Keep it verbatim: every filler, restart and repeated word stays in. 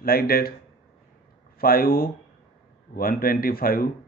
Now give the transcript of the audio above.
Like that five one twenty five.